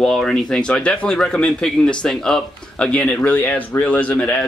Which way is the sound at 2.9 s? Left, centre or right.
Centre.